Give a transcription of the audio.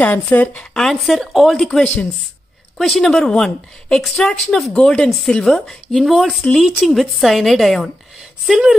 Answer. Answer all the questions. Question number 1. Extraction of gold and silver involves leaching with cyanide ion. Silver